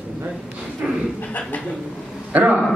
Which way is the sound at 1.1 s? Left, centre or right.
Left.